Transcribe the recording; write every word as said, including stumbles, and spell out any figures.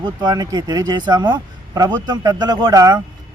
ప్రభుత్వానికి తెలియజేశాము. ప్రభుత్వం పెద్దలు కూడా.